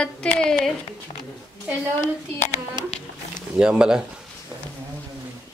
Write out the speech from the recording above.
පැත්තේ එළවලු තියෙනවා. යම් බලන්න.